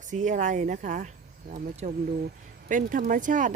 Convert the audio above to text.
สีอะไรนะคะ เรามาชมดูเป็นธรรมชาติ